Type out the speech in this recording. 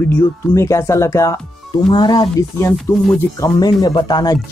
Video तुम्हें कैसा लगा, तुम्हारा डिसीजन तुम मुझे कमेंट में बताना।